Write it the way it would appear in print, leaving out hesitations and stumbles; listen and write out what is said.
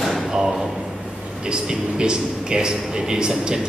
All distinguished guests, ladies and gentlemen.